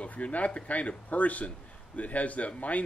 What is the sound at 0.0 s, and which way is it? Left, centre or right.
Speech, left.